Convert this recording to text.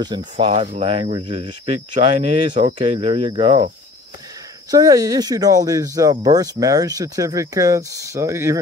In 5 languages. You speak Chinese? Okay, there you go. So yeah, he issued all these birth, marriage certificates, even.